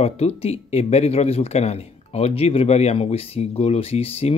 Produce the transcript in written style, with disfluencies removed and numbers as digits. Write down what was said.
Ciao a tutti e ben ritrovati sul canale. Oggi prepariamo questi golosissimi